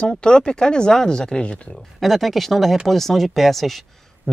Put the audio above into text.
São tropicalizados, acredito eu. Ainda tem a questão da reposição de peças.